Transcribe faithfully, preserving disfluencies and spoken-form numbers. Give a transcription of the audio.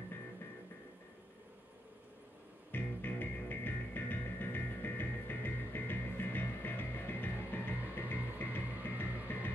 (no speech)